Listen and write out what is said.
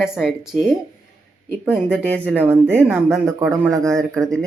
ஆயிடுச்சு. இப்போ இந்த டேஜில் வந்து நம்ம இந்த குடமிளகா இருக்கிறதுல.